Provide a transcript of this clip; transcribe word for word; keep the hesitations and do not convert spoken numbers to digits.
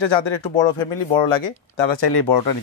যাদের একটু বড় ফ্যামিলি বড় লাগে তারা চাইলে এই বড়টা নিতে।